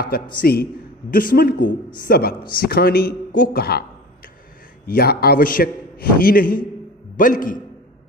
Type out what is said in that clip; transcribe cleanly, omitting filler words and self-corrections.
ताकत से दुश्मन को सबक सिखाने को कहा। यह आवश्यक ही नहीं बल्कि।